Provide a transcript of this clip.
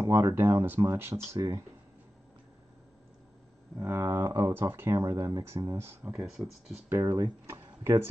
Watered down as much. Let's see. Oh, it's off camera that I'm mixing this. Okay, so it's just barely. Okay, let's